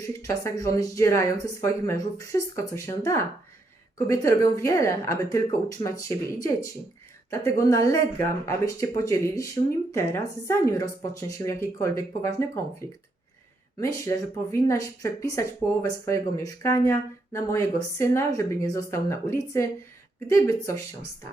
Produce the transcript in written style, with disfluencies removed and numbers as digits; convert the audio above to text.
Czasach żony zdzierają ze swoich mężów wszystko, co się da. Kobiety robią wiele, aby tylko utrzymać siebie i dzieci. Dlatego nalegam, abyście podzielili się nim teraz, zanim rozpocznie się jakikolwiek poważny konflikt. Myślę, że powinnaś przepisać połowę swojego mieszkania na mojego syna, żeby nie został na ulicy, gdyby coś się stało.